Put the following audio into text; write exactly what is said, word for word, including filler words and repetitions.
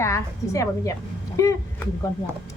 จ้าสิแซ่บบ่พี่เจ็บ กินก่อนพี่น้อง